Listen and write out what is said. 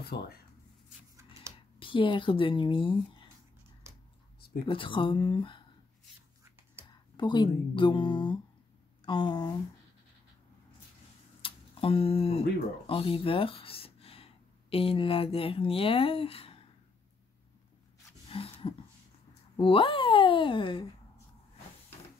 Forêt. Pierre de nuit. Spectrum. Porygon. En reverse. Et la dernière. Ouais.